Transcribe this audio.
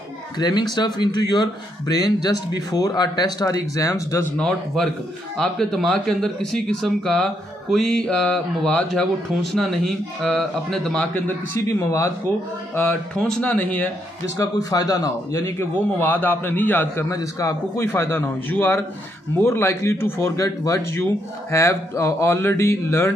Cramming stuff into your brain just before a test or exams does not work. आपके दिमाग के अंदर किसी किस्म का कोई मवाद जो है वो ठूंसना नहीं, अपने दिमाग के अंदर किसी भी मवाद को ठूंसना नहीं है जिसका कोई फ़ायदा ना हो, यानी कि वो मवाद आपने नहीं याद करना जिसका आपको कोई फ़ायदा ना हो। You are more likely to forget what you have already learn.